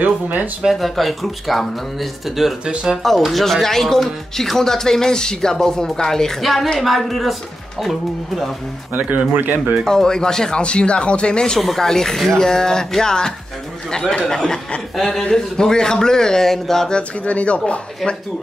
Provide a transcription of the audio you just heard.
Heel veel mensen bent, dan kan je groepskamer. Dan is het de deur ertussen. Oh, dus als ik daarin kom, zie ik gewoon daar twee mensen zie ik daar boven op elkaar liggen. Ja, nee, maar ik bedoel dat is... Hallo, goedenavond. Maar dan kunnen we moeilijk inbeuken. Oh, ik wou zeggen, anders zien we daar gewoon twee mensen op elkaar liggen. Die, ja. Ja, dan moeten we blurren dan. En dit is Moet weer gaan blurren, inderdaad. Dat schieten we niet op. Kom maar, ik geef de tour.